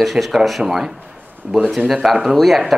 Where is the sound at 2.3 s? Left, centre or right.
Centre.